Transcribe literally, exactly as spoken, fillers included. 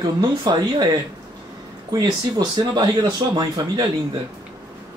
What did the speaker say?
Que eu não faria é: conheci você na barriga da sua mãe, família linda.